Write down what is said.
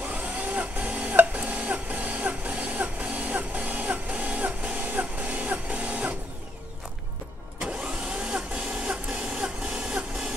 (no speech)